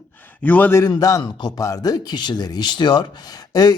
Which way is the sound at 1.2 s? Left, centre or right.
Left.